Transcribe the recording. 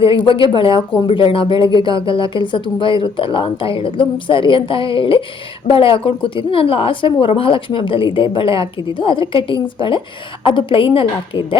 ಇವಾಗೆ ಬಳೆ ಹಾಕ್ಕೊಂಬಿಡೋಣ, ಬೆಳಗ್ಗೆಗಾಗಲ್ಲ, ಕೆಲಸ ತುಂಬ ಇರುತ್ತಲ್ಲ ಅಂತ ಹೇಳಿದ್ಲು. ಸರಿ ಅಂತ ಹೇಳಿ ಬಳೆ ಹಾಕ್ಕೊಂಡು ಕೂತಿದ್ದೆ. ನಾನು ಲಾಸ್ಟ್ ಟೈಮ್ ವರಮಹಾಲಕ್ಷ್ಮಿ ಹಬ್ಬದಲ್ಲಿ ಇದೇ ಬಳೆ ಹಾಕಿದ್ದಿದ್ದು, ಆದರೆ ಕಟಿಂಗ್ಸ್ ಬಳೆ ಅದು ಪ್ಲೈನಲ್ಲಿ ಹಾಕಿದ್ದೆ.